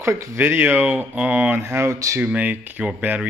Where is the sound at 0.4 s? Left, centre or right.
Right.